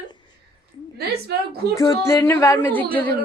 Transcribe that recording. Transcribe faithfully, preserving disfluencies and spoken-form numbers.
Resmen kurt Götlerini vermedikleri.